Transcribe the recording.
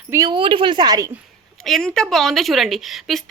Beautiful sari, ఎంత బాగుందో చూడండి. పిస్తా.